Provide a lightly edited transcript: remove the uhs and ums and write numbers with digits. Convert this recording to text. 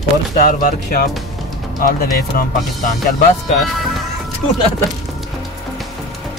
4 star workshop all the way from Pakistan. چل بس کر۔ توں نہ۔